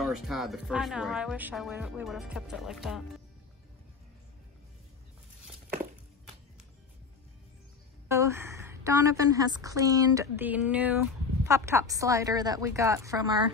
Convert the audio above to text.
Ours tied the first way. I know, I wish we would have kept it like that. So Donovan has cleaned the new PopTop slider that we got from our